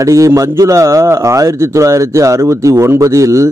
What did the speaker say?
நடிகை மஞ்சுளா 1969இல்.